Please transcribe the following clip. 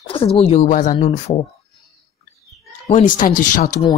That is what Yorubas are known for. When it's time to shout, wọn.